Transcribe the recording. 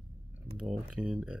Vulcan